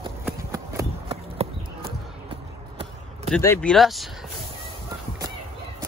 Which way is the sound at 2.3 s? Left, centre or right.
Centre.